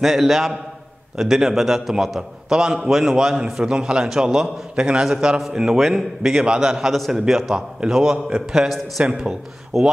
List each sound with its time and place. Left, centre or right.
0.0 s a man's voice: centre
6.9 s a man's voice: centre
8.6 s a man's voice: centre
9.0 s a man's voice: centre